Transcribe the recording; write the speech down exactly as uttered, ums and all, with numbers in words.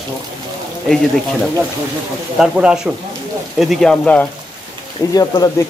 এই যে দেখছেন আপনারা। তারপরে আসুন এদিকে আমরা, এই যে আপনারা।